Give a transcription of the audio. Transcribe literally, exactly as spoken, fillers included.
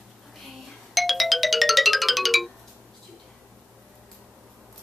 Okay. Shoot.